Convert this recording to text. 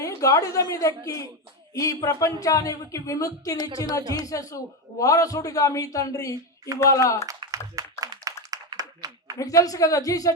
గాడిద మీదెక్కి ఈ ప్రపంచానికి విముక్తినిచ్చిన జీసస్ వారసుడిగా మీ తండ్రి ఇవాళ మీకు తెలుసు కదా, జీసస్.